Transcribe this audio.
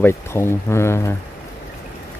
Vej thoob.